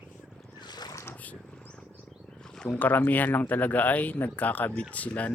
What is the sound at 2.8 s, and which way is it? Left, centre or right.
Speech, left.